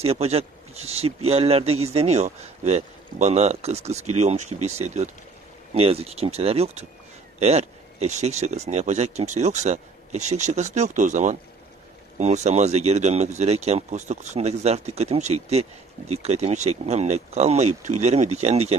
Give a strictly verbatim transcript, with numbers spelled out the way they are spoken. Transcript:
Yapacak bir kişi bir yerlerde gizleniyor ve bana kıs kıs gülüyormuş gibi hissediyordum. Ne yazık ki kimseler yoktu. Eğer eşek şakasını yapacak kimse yoksa eşek şakası da yoktu o zaman. Umursamazca geri dönmek üzereyken posta kutusundaki zarf dikkatimi çekti. Dikkatimi çekmemle kalmayıp tüylerimi diken diken